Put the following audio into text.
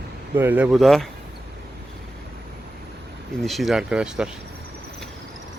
Böyle bu da inişiydi arkadaşlar.